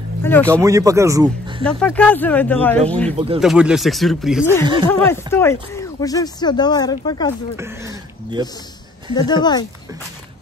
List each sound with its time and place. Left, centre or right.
0.2 s speech: centre
0.5 s speech: centre
1.6 s speech: centre
3.1 s speech: centre
3.3 s speech: centre
7.5 s speech: centre
9.1 s speech: centre